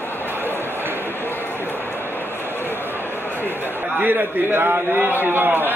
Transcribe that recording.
Girati, bravissimo.